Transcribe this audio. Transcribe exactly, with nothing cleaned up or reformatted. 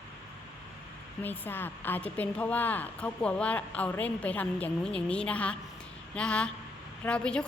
ไม่ทราบอาจจะเป็นเพราะว่าเขากลัวว่าเอาเล่มไปทำอย่างนู้นอย่างนี้นะคะ นะคะ เราเป็นเจ้า